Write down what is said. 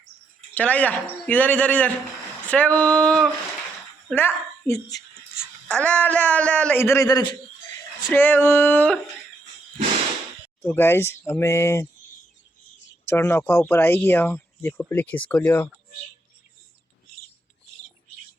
ચલાઈ જા, ઇધર ઇધર ઇધર. શ્રેયુ લે, અલે અલે અલે અલે, ઇધર ઇધર ઇધર શ્રેયુ. તો ગાઈઝ, અમે ચણ નાખવા ઉપર આવી ગયા. દેખો, પેલી ખિસકોલીઓ.